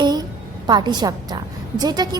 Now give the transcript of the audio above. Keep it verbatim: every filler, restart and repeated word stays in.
এই পাটিসাপটা, যেটা।